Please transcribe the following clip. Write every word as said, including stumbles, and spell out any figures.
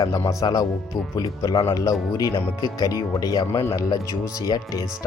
அந்த மசாலா, உப்பு, புளிப்புலாம் நல்லா ஊறி நமக்கு கறி உடையாமல் நல்லா ஜூஸியாக டேஸ்ட்டாக.